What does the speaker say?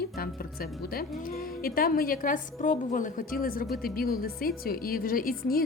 Там про це буде. І там ми якраз спробували, хотіли зробити білу лисицю, і вже і сніг.